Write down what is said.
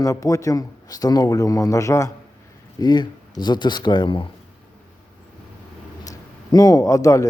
Потім встановлюємо ножа і затискаємо. Ну, а далі.